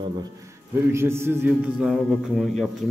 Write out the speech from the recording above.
Ve ücretsiz yıldızname bakımı yaptırmak.